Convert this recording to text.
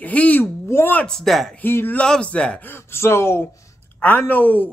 He wants that. He loves that. So I know.